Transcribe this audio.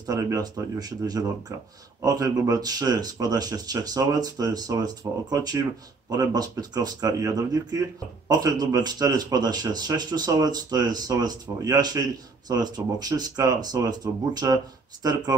Stare Miasto i osiedle Zielonka. Okręg numer 3 składa się z trzech sołectw, to jest sołectwo Okocim, Poręba Spytkowska i Janowniki. Okręg numer 4 składa się z sześciu sołectw, to jest sołectwo Jasień, sołectwo Mokrzyska, sołectwo Bucze, Sterkowice.